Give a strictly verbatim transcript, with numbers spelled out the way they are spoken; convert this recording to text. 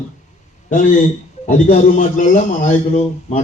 కానీ అధికారులు మాట్లాడాలా, మా నాయకులు.